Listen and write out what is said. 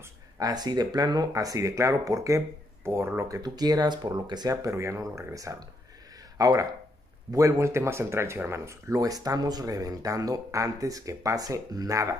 Así de plano, así de claro. ¿Por qué? Por lo que tú quieras, por lo que sea, pero ya no lo regresaron. Ahora, vuelvo al tema central, chivermanos. Lo estamos reventando antes que pase nada.